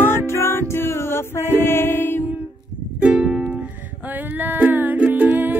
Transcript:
Drawn to a flame. Oh, you love me.